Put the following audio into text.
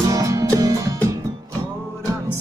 (no speech)